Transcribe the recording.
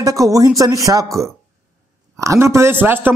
ఊహించని షాక్. ఆంధ్రప్రదేశ్ రాష్ట్రం.